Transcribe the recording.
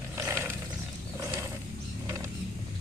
(no speech)